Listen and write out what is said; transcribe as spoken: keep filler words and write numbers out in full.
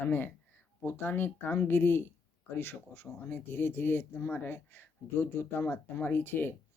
તમે પોતાની કામગીરી કરી શકો છો અને ધીરે ધીરે તમારે જોતજોતામાં તમારી છે.